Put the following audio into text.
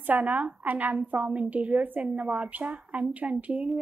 Sana and I'm from Interiors in Nawabshah. I'm 20.